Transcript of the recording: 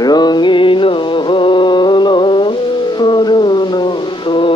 রঙিন হলো করুণ।